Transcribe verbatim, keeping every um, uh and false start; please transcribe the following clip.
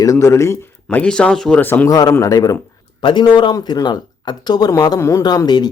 எழுந்தருளி மகிஷாசூர சம்ஹாரம் நடைபெறும். பதினோராம் திருநாள் அக்டோபர் மாதம் மூன்றாம் தேதி.